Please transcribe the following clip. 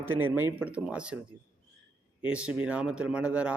நீர் மையப்படுத்தும், ஆசீர்வதியும். இயேசுவின் நாமத்தில் மனதார.